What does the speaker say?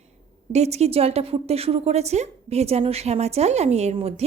ডেচকির জলটা ফুটতে শুরু করেছে। ভেজানো শ্যামা চাল আমি এর মধ্যে